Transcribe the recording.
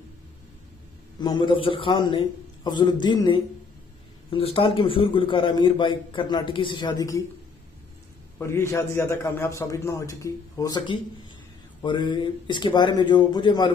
मोहम्मद अफजल खान ने, अफजलुद्दीन ने हिंदुस्तान की मशहूर गुलकारा अमीर बाई कर्नाटकी से शादी की और ये शादी ज़्यादा कामयाब साबित ना हो सकी। और इसके बारे में जो मुझे मालूम।